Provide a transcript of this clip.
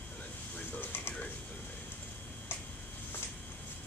And then just leave those configurations unchanged.